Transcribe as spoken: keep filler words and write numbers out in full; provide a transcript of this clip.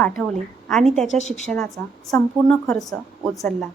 पाठवले आणि त्याच्या शिक्षणाचा संपूर्ण खर्च उचलला.